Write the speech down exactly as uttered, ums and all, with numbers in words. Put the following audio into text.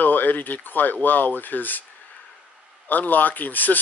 Eddie did quite well with his unlocking system.